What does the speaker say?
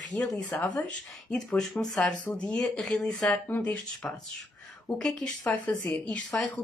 realizáveis e depois começares o dia a realizar um destes passos. O que é que isto vai fazer? Isto vai